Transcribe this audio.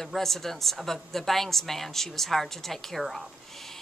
residence of the Bangs man she was hired to take care of.